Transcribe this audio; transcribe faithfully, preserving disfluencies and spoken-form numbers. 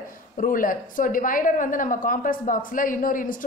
Ruler. So divider வந்து நம்ம compass பாக்ஸில் இன்னொரு இன்ஸ்ட்ருமெண்ட்.